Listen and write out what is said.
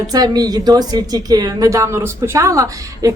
Це мій досвід, тільки недавно розпочала.